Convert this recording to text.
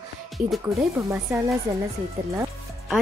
இது கூட இப்போ மசாலாஸ் எல்லாம் சேர்த்துடலாம்.